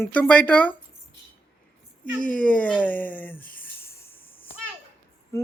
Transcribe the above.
तुम बैठो. येस.